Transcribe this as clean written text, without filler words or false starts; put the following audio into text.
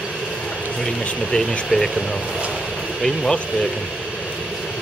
Really miss my Danish bacon though. Even Welsh bacon.